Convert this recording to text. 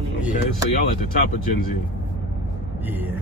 Okay, so y'all at the top of Gen Z. Yeah.